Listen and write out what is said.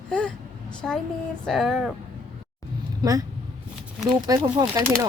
Chinese herb มา ดูไปพร้อมๆกันพี่น้อง